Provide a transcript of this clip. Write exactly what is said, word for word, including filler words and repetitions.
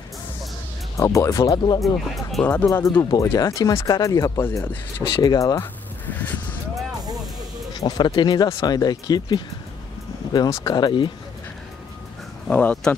Ó, o bode, vou lá do lado, vou lá do lado do bode. Ah, tem mais cara ali, rapaziada. Deixa eu chegar lá. Uma fraternização aí da equipe. Ver uns caras aí. Olha lá o tanto.